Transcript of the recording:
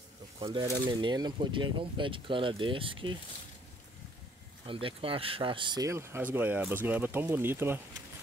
Eu, quando era menino, podia ver um pé de cana desse que... Onde é que eu achasse ele? As goiabas. As goiabas tão bonitas, mas...